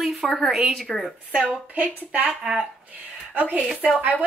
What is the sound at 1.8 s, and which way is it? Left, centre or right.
Speech, right.